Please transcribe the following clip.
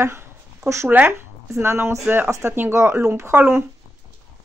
Koszulę znaną z ostatniego lump haulu.